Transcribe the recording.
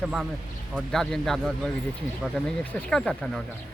To mamy od dawien dawna, od mojego dzieciństwa, to mi nie przeszkadza ta noga.